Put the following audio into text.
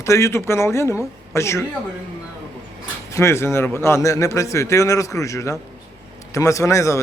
Та YouTube канал є, нема? А що? Є, але він не робочий. В смысле не робить? А, не працює. Ти його не розкручуєш, так? Да? Ти мене свиней заведеш?